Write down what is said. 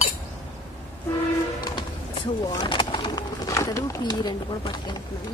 So water tea రెండు కూడా పట్టుకెళ్తున్నాను.